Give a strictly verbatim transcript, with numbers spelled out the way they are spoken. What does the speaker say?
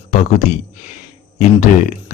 பகுதி இன்று.